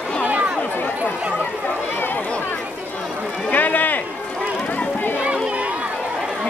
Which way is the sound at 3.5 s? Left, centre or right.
Left.